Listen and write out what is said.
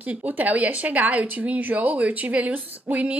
Que o Theo ia chegar, eu tive enjoo, eu tive ali o início.